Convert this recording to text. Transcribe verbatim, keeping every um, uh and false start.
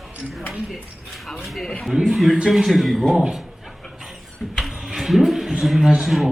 가운데 가운데. 늘 열정적이고 늘 부지런하시고.